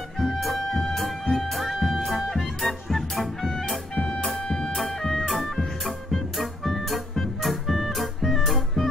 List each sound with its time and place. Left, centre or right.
0.2 s music: centre
3.9 s music: left
4.7 s music: centre